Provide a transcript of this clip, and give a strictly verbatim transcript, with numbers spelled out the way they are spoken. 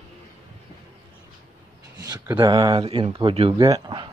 Sekedar info juga.